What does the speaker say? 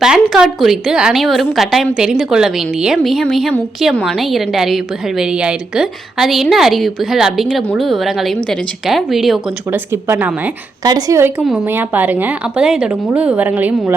Pan card குறித்து அனைவரும் கட்டாயம் தெரிந்து கொள்ள வேண்டிய மிக மிக முக்கியமான இரண்டு அறிவிப்புகள் வெளியாயிருக்கு. அது என்ன அறிவிப்புகள் அப்படிங்கிற முழு விவரங்களையும் தெரிஞ்சுக்க வீடியோ கொஞ்சம் கூட ஸ்கிப் பண்ணாமல் கடைசி வரைக்கும் முழுமையாக பாருங்கள். அப்போ தான் இதோட முழு விவரங்களையும் உங்களால்.